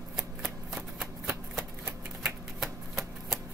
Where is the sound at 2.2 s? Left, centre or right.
Centre.